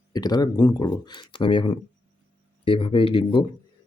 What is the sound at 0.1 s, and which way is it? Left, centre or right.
Speech, centre.